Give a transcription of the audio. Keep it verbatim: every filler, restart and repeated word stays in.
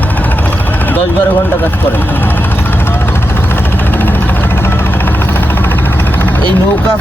দশ বারো ঘন্টা কাজ করেন। এই নৌকা।